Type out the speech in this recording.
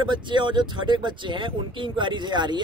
बच्चे और जो थर्ड ईयर बच्चे हैं उनकी इंक्वायरी से आ रही है।